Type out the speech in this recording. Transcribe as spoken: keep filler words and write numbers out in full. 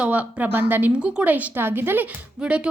ಪ್ರಬಂಧ ನಿಮಗೂ ಕೂಡ ಇಷ್ಟ ಆಗಿದ್ದಲ್ಲಿ ವಿಡಿಯೋಕ್ಕೆ.